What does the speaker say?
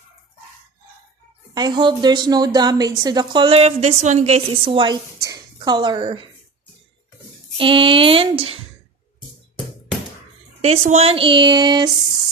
I hope there's no damage. So the color of this one, guys, is white color. And this one is